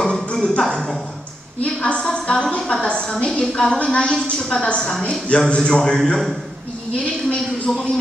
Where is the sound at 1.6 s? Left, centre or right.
Left.